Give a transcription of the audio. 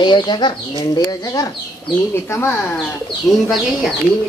Yo jagar, nende yo jagar, ni mitama, ni bageya, ni.